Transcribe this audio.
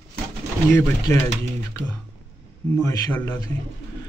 ये बच्चा है जी इसका, माशाल्लाह से।